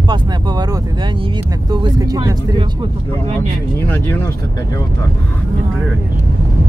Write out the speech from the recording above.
Опасные повороты, да, не видно, кто выскочит навстречу. Да, вообще не на 95, а вот так. Петлей.